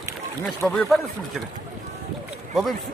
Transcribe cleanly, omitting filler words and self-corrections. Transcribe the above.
Güneş babayı öper misin bir kere? Baba öpsün.